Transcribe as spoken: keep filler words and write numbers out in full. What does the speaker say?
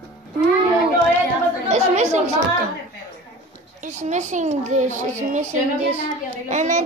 Ooh, it's missing something. It's missing this. It's missing this. And then.